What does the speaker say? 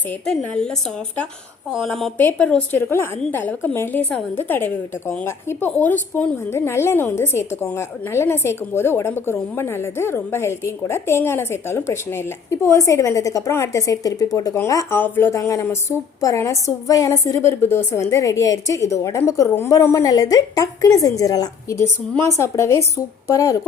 சேர்த்து நல்லா சாஃப்டாக நம்ம பேப்பர் ரோஸ்ட் இருக்குல்ல, அந்த அளவுக்கு மெல்லிசாக வந்து தடவி விட்டுக்கோங்க. இப்போ ஒரு ஸ்பூன் வந்து நல்லெண்ணெய் வந்து சேர்த்துக்கோங்க. நல்லெண்ணெய் சேர்க்கும் போது உடம்புக்கு ரொம்ப நல்லது, ரொம்ப ஹெல்த்தியும் கூட. தேங்காய் எண்ணெய் சேர்த்தாலும் பிரச்சனை இல்லை. இப்போ ஒரு சைடு வந்ததுக்கப்புறம் அடுத்த சைடு திருப்பி போட்டுக்கோங்க. அவ்வளோதாங்க, நம்ம சூப்பரான சுவையான சிறுபருப்பு தோசை வந்து ரெடி ஆயிடுச்சு. இது உடம்புக்கு ரொம்ப ரொம்ப நல்லது, டக்குன்னு செஞ்சிடலாம். இது சும்மா சாப்பிடவே சூப்பராக இருக்கும்.